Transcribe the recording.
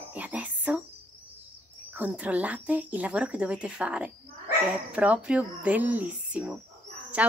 E adesso controllate il lavoro che dovete fare, che è proprio bellissimo. Ciao!